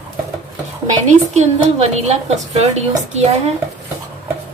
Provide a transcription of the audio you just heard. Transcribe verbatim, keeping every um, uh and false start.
मैंने इसके अंदर vanilla custard use किया है।